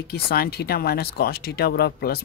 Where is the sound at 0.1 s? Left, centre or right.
Left.